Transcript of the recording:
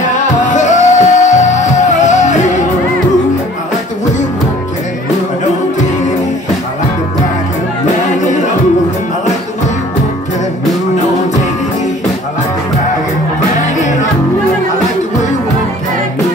I like the way you work it. I don't dig it. I like to bag it, bag it up. I like the way you work it. No diggity. I like to bag it, bag it up. I like the way you work it.